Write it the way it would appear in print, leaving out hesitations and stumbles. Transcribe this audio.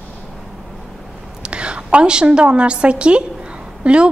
Ong shundoq narsaki,